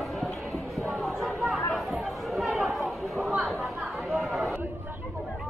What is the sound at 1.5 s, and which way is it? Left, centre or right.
Chatter, centre.